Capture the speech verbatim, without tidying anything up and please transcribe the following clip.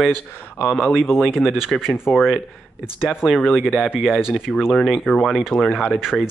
Anyways, um, I'll leave a link in the description for it. It's definitely a really good app, you guys, and if you were learning or wanting to learn how to trade